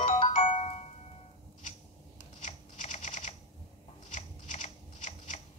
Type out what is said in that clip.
(no speech)